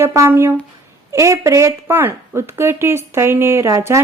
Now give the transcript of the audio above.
પામ્યો. એ પ્રેત પણ ઉત્કંઠિત થઈને રાજા.